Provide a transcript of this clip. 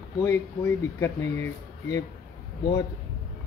कोई दिक्कत नहीं है, ये बहुत।